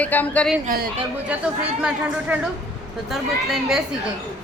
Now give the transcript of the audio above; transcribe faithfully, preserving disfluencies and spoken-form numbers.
કામ કરીને તરબૂચ હતું ફ્રીજમાં ઠંડુ ઠંડુ, તો તરબૂચ લઈને બેસી ગઈ.